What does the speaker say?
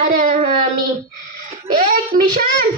हमी. एक मिशन.